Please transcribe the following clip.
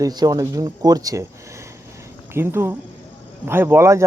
দিচ্ছে, অনেকজন করছে। কিন্তু ভাই বলা যায়।